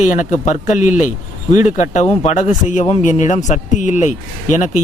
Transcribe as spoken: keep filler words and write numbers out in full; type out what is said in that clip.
எனக்கு பற்கள் இல்லை. வீடு கட்டவும் படகு செய்யவும் என்னிடம் சக்தி இல்லை. எனக்கு.